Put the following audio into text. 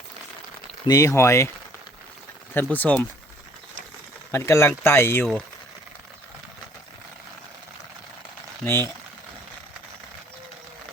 นี่หอย ท่านผู้ชม มันกำลังไต่อยู่ นี่